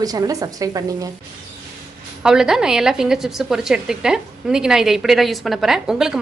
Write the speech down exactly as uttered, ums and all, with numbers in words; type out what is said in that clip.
சேனலை சப்ஸ்கிரைப் பண்ணிங்க. அவ்வளோதான், நான் எல்லா ஃபிங்கர் சிப்ஸும் பொரிச்சு எடுத்துக்கிட்டேன். இன்றைக்கி நான் இதை இப்படி தான் யூஸ் பண்ண போகிறேன். உங்களுக்கு.